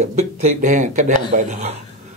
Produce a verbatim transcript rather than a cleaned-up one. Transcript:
Bigtay dheheen ka dheheen Baydhabo.